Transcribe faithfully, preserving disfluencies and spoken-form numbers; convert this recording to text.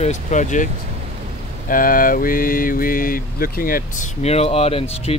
First project. Uh, we we looking at mural art and street.